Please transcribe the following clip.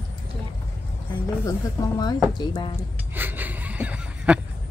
Dạ. Đây, chú thưởng thức món mới của chị ba đi.